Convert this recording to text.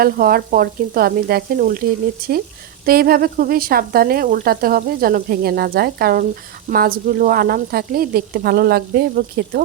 হওয়ার পর কিন্তু আমি দেখেন উল্টিয়ে নিচ্ছি। তো এইভাবে খুবই সাবধানে উল্টাতে হবে যেন ভেঙে না যায়, কারণ মাছগুলো আনাম থাকলেই দেখতে ভালো লাগবে এবং খেতেও।